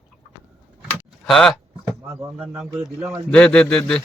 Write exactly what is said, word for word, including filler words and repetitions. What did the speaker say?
হ্যাঁ। মা গঙ্গার নাম করে দিলাম। দে দে দে দে।